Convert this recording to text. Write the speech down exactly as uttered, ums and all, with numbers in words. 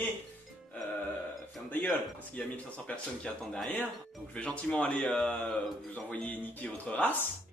Euh, ferme ta gueule, parce qu'il y a mille cinq cents personnes qui attendent derrière. Donc je vais gentiment aller euh, vous envoyer niquer votre race.